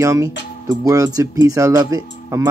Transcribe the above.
Yummy. The world's at peace, I love it. I'm